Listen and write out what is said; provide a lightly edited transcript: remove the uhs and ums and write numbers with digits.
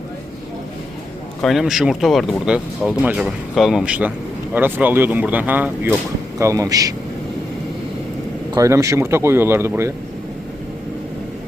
Kaynamış yumurta vardı burada. Kaldı mı acaba? Kalmamış da. Ara sıra alıyordum buradan. Ha yok. Kalmamış. Kaynamış yumurta koyuyorlardı buraya.